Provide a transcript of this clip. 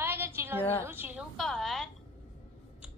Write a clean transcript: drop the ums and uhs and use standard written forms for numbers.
Koj tsis los niam hlub tsis hlub koj.